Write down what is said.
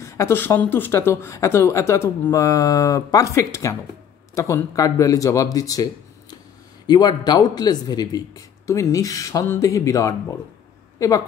এত সন্তুষ্ট, এত এত এত এত পারফেক্ট কেন? তখন কাঠবিড়ালি জবাব দিচ্ছে, "You are doubtless very big." তুমি নিঃসন্দেহে বিরাট বড়। এ বাক্য।